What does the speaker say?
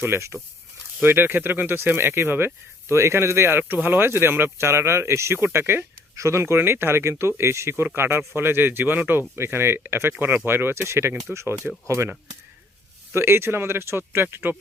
চলে আসতো। তো এটার ক্ষেত্রে কিন্তু সেম একইভাবে। তো এখানে যদি আর একটু ভালো হয়, যদি আমরা চারাটার এই শিকড়টাকে শোধন করে নিই, তাহলে কিন্তু এই শিকড় কাটার ফলে যে জীবাণুটাও এখানে এফেক্ট করার ভয় রয়েছে সেটা কিন্তু সহজে হবে না। তো এই ছিল আমাদের এক ছোট্ট একটি।